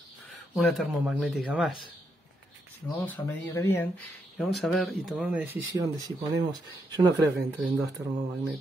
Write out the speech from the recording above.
Una termomagnética más. Si lo vamos a medir bien y vamos a ver y tomar una decisión de si ponemos, yo no creo que entren dos termomagnéticas.